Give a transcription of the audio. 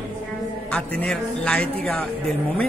A tener la ética del momento.